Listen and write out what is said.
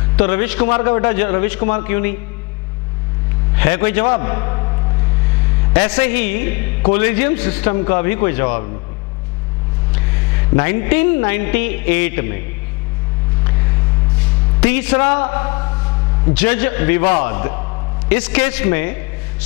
तो रवीश कुमार का बेटा रवीश कुमार क्यों नहीं है? कोई जवाब? ऐसे ही कॉलेजियम सिस्टम का भी कोई जवाब नहीं। 1998 में तीसरा जज विवाद, इस केस में।